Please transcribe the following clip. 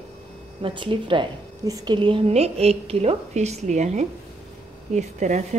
मछली फ्राई। इसके लिए हमने 1 किलो फिश लिया है। इस तरह से।